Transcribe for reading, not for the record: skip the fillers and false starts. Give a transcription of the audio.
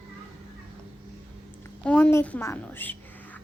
অনেক মানুষ।